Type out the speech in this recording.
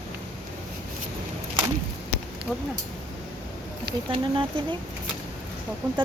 Huwag na. Nakita na natin eh. Papunta.